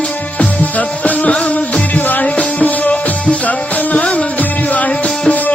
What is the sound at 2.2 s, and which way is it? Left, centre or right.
Music, left.